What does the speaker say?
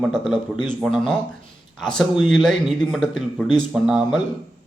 நீதிமன்றத்தில் ப்ரொடியூஸ் பண்ணணும். அசல் உயிலை நீதிமன்றத்தில் ப்ரொடியூஸ் பண்ணாமல்.